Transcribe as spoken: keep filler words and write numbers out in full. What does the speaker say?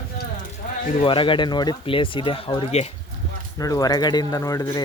ಇದು ಹೊರಗಡೆ ನೋಡಿ ಪ್ಲೇಸ್ ಇದೆ ಅವ್ರಿಗೆ. ನೋಡಿ, ಹೊರಗಡೆಯಿಂದ ನೋಡಿದ್ರೆ.